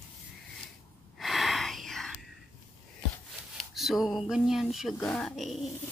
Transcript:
Ayan. So, ganyan siya, guys.